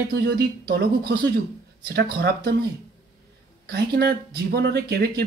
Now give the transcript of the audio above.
ତୁ ଯଦି ତଳକୁ ଖସୁଛୁ, ସେଟା ଖରାପ ତ ନୁହେଁ। କାହିଁକି ନା ଜୀବନରେ କେବେ କେବେ।